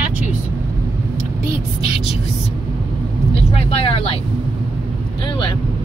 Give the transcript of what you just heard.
Statues. Big statues. It's right by our light. Anyway.